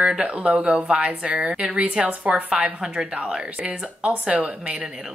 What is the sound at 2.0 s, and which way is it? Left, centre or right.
Speech, right.